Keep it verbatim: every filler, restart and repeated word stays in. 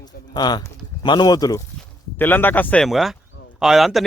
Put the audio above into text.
ఆ, మనుమోతులు తెల్లని దాకా వస్తాయేమోగా. అంతా.